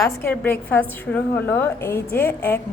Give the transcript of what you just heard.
আজকের ব্রেকফাস্ট শুরু হলো এই যে এক।